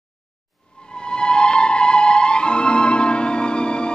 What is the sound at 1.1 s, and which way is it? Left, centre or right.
Music, left.